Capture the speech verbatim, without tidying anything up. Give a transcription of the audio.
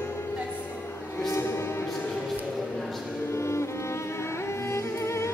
Queste no, queste sono state al museo di